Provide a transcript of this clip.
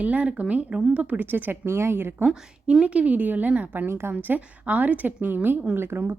எல்லாருக்குமே ரொம்ப பிடிச்ச சட்னியாக இருக்கும். இன்றைக்கி வீடியோவில் நான் பண்ணி காமிச்ச 6 சட்னியுமே உங்களுக்கு ரொம்ப